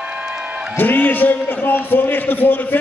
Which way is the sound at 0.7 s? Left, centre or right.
Left.